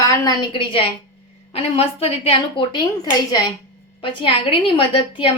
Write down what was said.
બહાર ના નીકળી જાય અને મસ્ત રીતે આનું કોટિંગ થઈ જાય. પછી આંગળીની મદદથી આ.